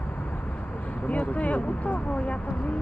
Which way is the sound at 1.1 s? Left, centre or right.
Left.